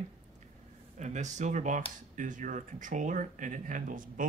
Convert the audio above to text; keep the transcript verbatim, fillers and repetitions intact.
And this silver box is your controller, and it handles both.